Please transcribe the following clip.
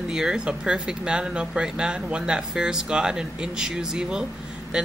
The earth, a perfect man, an upright man, one that fears God and eschews evil? Then